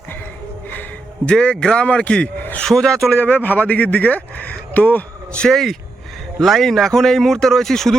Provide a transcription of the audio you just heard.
যে গ্রাম আর কি, সোজা চলে যাবে ভাবাদিঘির দিকে। তো সেই লাইন এখন এই মুহূর্তে রয়েছি শুধু।